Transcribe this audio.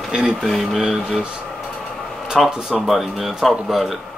Anything, man. Just talk to somebody, man. Talk about it.